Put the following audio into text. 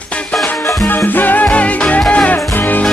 Yeah.